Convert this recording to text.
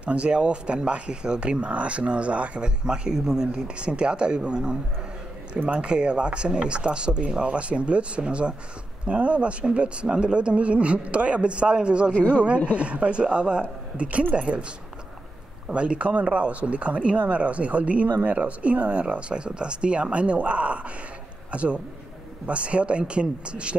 Und sehr oft dann mache ich Grimassen oder Sachen, ich mache Übungen, die sind Theaterübungen. Und für manche Erwachsene ist das so wie, oh, was für ein Blödsinn. Also, ja, was für ein Blödsinn. Andere Leute müssen teuer bezahlen für solche Übungen. Weißt du, aber die Kinder helfen. Weil die kommen raus und die kommen immer mehr raus. Ich hole die immer mehr raus, immer mehr raus. Weißt du, dass die am Ende, wow, also was hört ein Kind?